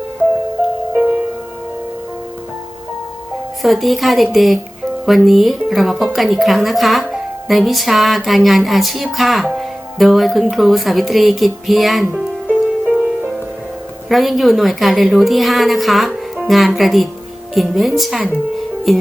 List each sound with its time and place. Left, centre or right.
3.6 s speech: centre
12.5 s music: centre
14.1 s speech: centre